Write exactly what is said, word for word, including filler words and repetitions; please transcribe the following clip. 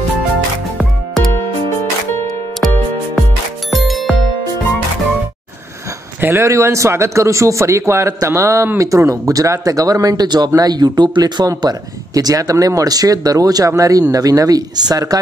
Hello everyone, સ્વાગત કરું છું ફરી એકવાર તમામ મિત્રોનું ગુજરાત ગવર્મેન્ટ જોબના યુટ્યુબ પ્લેટફોર્મ પર, કે જ્યાં તમને મળશે દરરોજ આવનારી નવી નવી સરકારી.